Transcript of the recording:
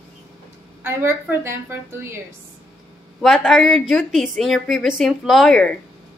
I worked for them for 2 years. What are your duties in your previous employer?